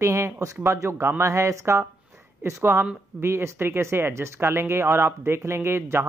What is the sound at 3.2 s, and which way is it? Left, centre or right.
Speech, right.